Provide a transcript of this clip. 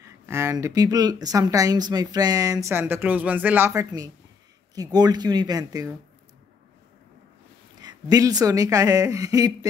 And people sometimes, my friends and the close ones, they laugh at me कि gold क्यों नहीं पहनते हो, दिल सोने का है, इतने।